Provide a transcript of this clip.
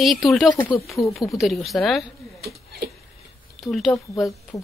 এই তুলটাও ফুপু ফুপু তৈরি করছে না? তুলটাও ফুপু।